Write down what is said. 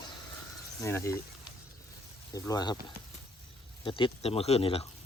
นี่นาที เรียบร้อยครับ จะติดแต่เมื่อคืนนี่แหละ